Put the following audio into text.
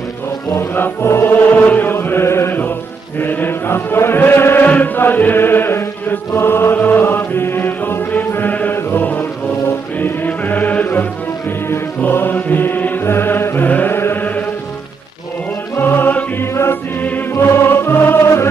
Topógrafo y obrero, en el campo, en el taller, y es para mí lo primero es cumplir con mi deber. Con máquinas y motores.